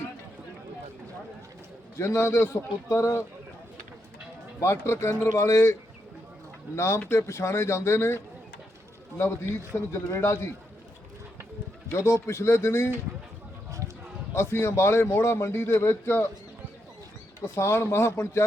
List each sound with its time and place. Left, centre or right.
2.0 s a man's voice: left
4.6 s a man's voice: left
6.7 s a man's voice: left
11.9 s a man's voice: left
13.7 s a sound: right
14.3 s a man's voice: left
17.4 s a man's voice: left